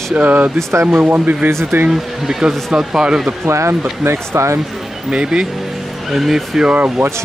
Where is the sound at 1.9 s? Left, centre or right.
Centre.